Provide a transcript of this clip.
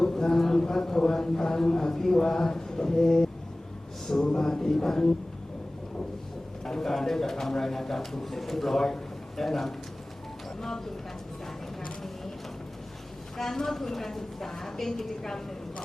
ทธังภควันตังอภิวาเท สุปฏิปัน การได้จัดทำรายงานการประชุมเสร็จเรียบร้อยและนำ มอบทุนการศึกษาในครั้งนี้ การมอบทุนการศึกษาเป็นกิจกรรมหนึ่งของ